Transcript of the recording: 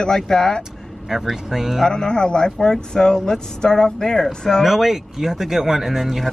Like that. Everything. I don't know how life works, so let's start off there. So no, wait, you have to get one and then you have